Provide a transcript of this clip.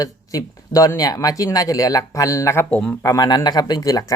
10 ดอลเนี่ย margin น่าจะเหลือหลักพันนะครับผมประมาณนั้นนะครับนั่นคือหลัก